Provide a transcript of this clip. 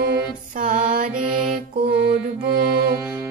সারে করব।